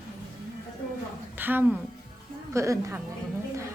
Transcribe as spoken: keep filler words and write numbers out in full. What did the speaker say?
ถ้ำเพื่อเอิ้นถ้ำหยังบ่รู้